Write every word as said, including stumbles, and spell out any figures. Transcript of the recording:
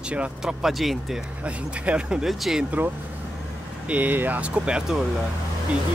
C'era troppa gente all'interno del centro e ha scoperto il, il